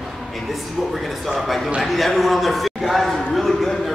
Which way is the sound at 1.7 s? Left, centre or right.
Centre.